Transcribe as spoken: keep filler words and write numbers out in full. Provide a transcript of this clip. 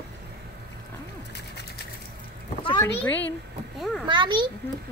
Oh. It's pretty green. Yeah. Mommy? Mm-hmm.